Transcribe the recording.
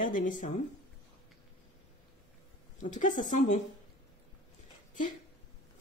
D'aimer ça. Hein. En tout cas, ça sent bon. Tiens.